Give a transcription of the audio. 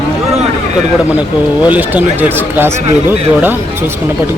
ఇక్కడ కూడా మనకు Holstein Jersey cross breed దూడ చూసుకున్నప్పటికీ.